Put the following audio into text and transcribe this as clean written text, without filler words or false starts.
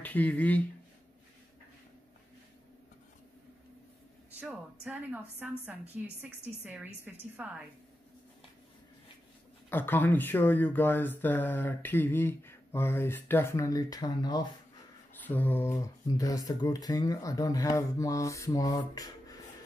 TV. Sure, turning off Samsung Q60 Series 55. I can't show you guys the TV, but it's definitely turned off. So that's the good thing. I don't have my smart